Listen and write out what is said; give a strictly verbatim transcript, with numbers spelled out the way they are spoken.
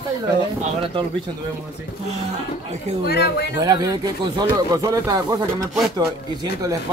Ahora todos los bichos anduvimos así. Ay, qué dolor. Fuera, fíjate que con solo, con solo esta cosa que me he puesto y siento la espalda.